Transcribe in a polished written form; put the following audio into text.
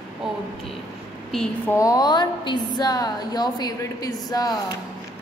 Okay. P for pizza, your favorite pizza.